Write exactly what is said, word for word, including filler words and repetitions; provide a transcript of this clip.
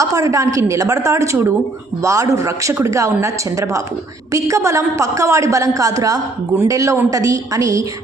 కాపాడడానికి నిలబడతాడు చూడు, వాడు రక్షకుడిగా ఉన్న చంద్రబాబు. పిక్క బలం పక్కవాడి బలం కాదురా, గుండెల్లో ఉంటది అని.